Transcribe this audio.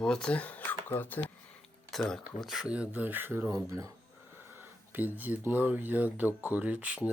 От шукати. Так, от що я далі роблю. Під'єднав я до коричневого.